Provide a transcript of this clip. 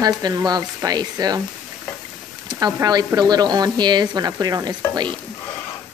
Husband loves spice, so I'll probably put a little on his when I put it on his plate.